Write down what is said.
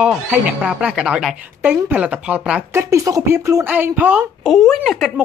ងហើយអ្នកប្រើប្រាស់ក៏ដោយដែរទិញផលិតផលប្រើគិតពីសុខភាពខ្លួនឯងផងអូយនៅគិត។